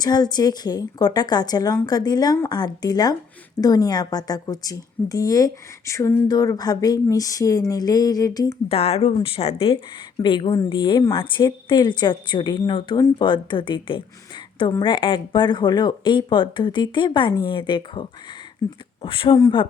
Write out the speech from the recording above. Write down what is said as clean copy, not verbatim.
ঝাল চেখে কটা কাঁচা লঙ্কা দিলাম আর দিলাম ধনিয়া পাতা কুচি। দিয়ে সুন্দরভাবে মিশিয়ে নিলেই রেডি দারুণ স্বাদের বেগুন দিয়ে মাছের তেল চচ্চড়ি নতুন পদ্ধতিতে। তোমরা একবার হলেও এই পদ্ধতিতে বানিয়ে দেখো, অসম্ভব।